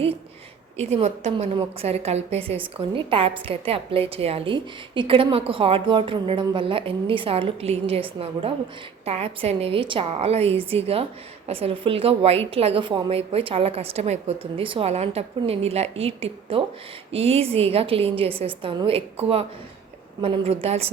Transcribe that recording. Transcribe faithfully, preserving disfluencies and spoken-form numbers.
ఇది మొత్తం మనం ఒకసారి కలిపేసేసుకొని ట్యాప్స్కి అయితే అప్లై చేయాలి. ఇక్కడ మాకు హాట్ వాటర్ ఉండడం వల్ల ఎన్నిసార్లు క్లీన్ చేసినా కూడా ట్యాప్స్ అనేవి చాలా ఈజీగా అసలు ఫుల్గా వైట్ లాగా ఫామ్ అయిపోయి చాలా కష్టం అయిపోతుంది. సో అలాంటప్పుడు నేను ఇలా ఈ టిప్తో ఈజీగా క్లీన్ చేసేస్తాను. ఎక్కువ మనం రుద్దాల్సిన.